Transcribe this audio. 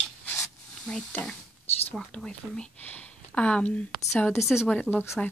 Right there. It just walked away from me. So this is what it looks like.